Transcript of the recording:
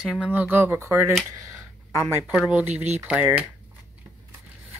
Entertainment logo recorded on my portable DVD player.